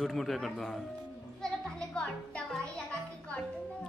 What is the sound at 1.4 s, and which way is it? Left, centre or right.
Music, centre.